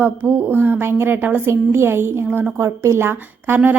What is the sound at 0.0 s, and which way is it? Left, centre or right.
A woman's voice, right.